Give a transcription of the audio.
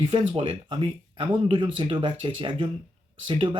Defence বলেন, আমি এমন দুজন সেন্টার ব্যাক চাইছি, একজন সেন্টার।